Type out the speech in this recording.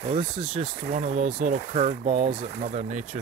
Well, this is just one of those little curveballs that Mother Nature